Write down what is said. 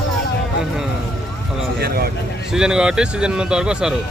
Season కాబట్టి season ఉన్నంత వరకు వస్తారు.